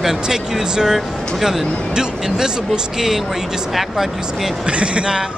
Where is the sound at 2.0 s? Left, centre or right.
Centre.